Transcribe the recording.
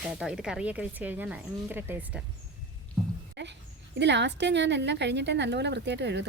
കേട്ടോ. ഇത് കറിയൊക്കെ വെച്ച് കഴിഞ്ഞാൽ ഭയങ്കര ടേസ്റ്റാണ്. ഇത് ലാസ്റ്റ് ഞാൻ എല്ലാം കഴിഞ്ഞിട്ടേ നല്ലപോലെ വൃത്തിയായിട്ട് കഴുകത്തുള്ളൂ.